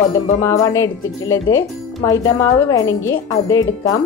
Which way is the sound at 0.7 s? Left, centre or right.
Centre.